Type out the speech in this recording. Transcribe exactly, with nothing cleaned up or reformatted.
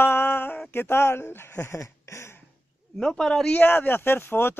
¿Qué tal? No pararía de hacer fotos.